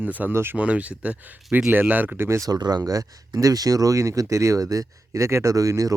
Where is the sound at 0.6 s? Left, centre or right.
Centre.